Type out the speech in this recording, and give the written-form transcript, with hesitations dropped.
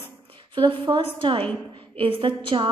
So the first type is the